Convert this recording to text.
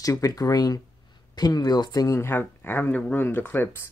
Stupid green pinwheel thingy having to ruin the clips.